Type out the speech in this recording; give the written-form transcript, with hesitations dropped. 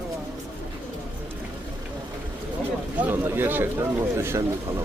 Şu anda gerçekten muhteşem bir kalabalık.